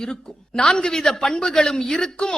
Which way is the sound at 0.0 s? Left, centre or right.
Centre.